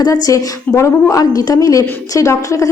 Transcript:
যাচ্ছে বড়বাবু আর গীতা মিলে সেই ডক্টরের কাছে।